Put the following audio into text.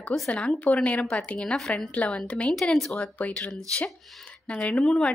இருக்கும். ஸோ நாங்கள் போகிற நேரம் பார்த்தீங்கன்னா ஃப்ரண்ட்டில் வந்து மெயின்டெனன்ஸ் ஒர்க் போயிட்டு இருந்துச்சு. நாங்கள் 2-3 வாட்டி.